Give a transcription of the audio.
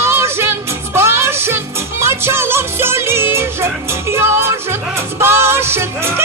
Ежин с башен, мочалом все лиже, ежин с башен.